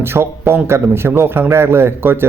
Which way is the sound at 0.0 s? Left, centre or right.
Right.